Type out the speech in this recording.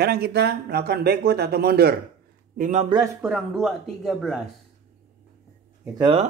Sekarang kita melakukan backward atau mundur. 15 kurang 2, 13. Gitu.